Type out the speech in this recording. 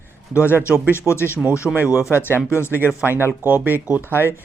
2024-25 মৌসুমে UEFA champions লিগের final কবে, কোথায়